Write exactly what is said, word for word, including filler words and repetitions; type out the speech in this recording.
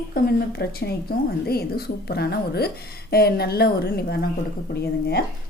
தூக்கமின்மை பிரச்சனைக்கும் வந்து இது சூப்பரான ஒரு நல்ல ஒரு நிவாரணம் கொடுக்கக்கூடியதுங்க.